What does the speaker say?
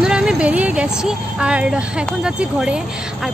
আমি বেরিয়ে গেছি আর এখন যাচ্ছি ঘরে। আর